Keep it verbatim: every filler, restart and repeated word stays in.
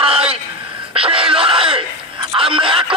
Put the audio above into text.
লড়াই, সেই লড়াইয়ে আমরা।